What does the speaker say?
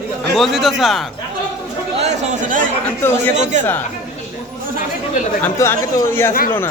আমি বলছি তো স্যার, আমি তো ইয়ে করছি স্যার, আমি তো আগে তো ইয়া ছিল না।